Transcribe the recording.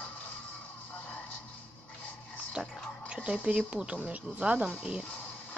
Так, что-то я перепутал между задом и...